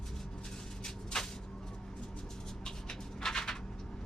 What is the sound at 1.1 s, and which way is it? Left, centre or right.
Vehicle, centre.